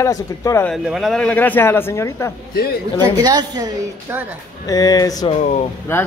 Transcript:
A la suscriptora, ¿le van a dar las gracias a la señorita? Sí. Muchas gracias, doctora. Eso. Gracias.